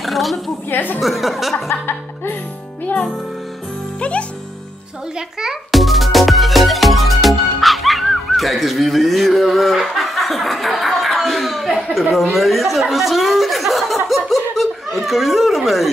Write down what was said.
Hondenpoepjes. Mira, kijk eens. Zo lekker. Kijk eens wie we hier hebben. Romee is op bezoek. Wat kom je doen, Romee?